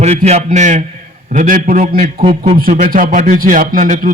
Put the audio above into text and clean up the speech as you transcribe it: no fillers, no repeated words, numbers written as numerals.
ફરીથી આપને હૃદયપૂર્વકની ખૂબ ખૂબ શુભેચ્છા પાઠવી છે. આપના નેતૃત્વ.